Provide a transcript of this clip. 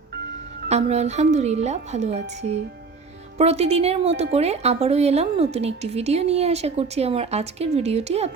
আমরা আলহামদুলিল্লাহ ভালো আছি। প্রতিদিনের মতো করে আবারও এলাম নতুন একটি ভিডিও নিয়ে। আশা করছি আমার আজকের ভিডিওটি।